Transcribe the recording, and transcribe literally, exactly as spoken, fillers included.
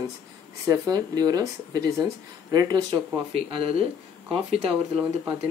Cephaleuros virescens, red rust of coffee. அதாவது coffee தாவரத்தில் வந்து பார்த்தீங்கன்னா.